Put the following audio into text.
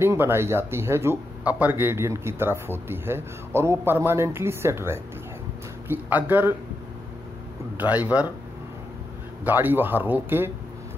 बनाई जाती है जो अपर ग्रेडियंट की तरफ होती है और वो परमानेंटली सेट रहती है कि अगर ड्राइवर गाड़ी वहाँ रोके।